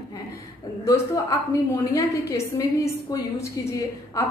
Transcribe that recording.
हैं। दोस्तों, आप निमोनिया के केस में भी इसको यूज कीजिए। आप।